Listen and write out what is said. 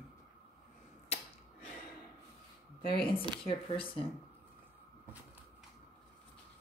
Very insecure person.